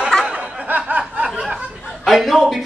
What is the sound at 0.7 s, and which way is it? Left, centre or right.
Snicker, right.